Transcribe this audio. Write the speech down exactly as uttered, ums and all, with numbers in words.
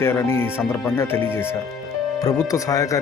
చేయాలని ఈ సందర్భంగా తెలియజేశారు. ప్రభుత్వ సహాయక.